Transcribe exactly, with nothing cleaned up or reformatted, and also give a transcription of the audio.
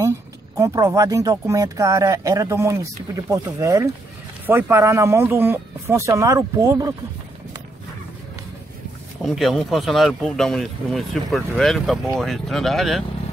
Comprovado em documento que a área era do município de Porto Velho, foi parar na mão do funcionário público. Como que é? Um funcionário público do município de Porto Velho acabou registrando a área, né?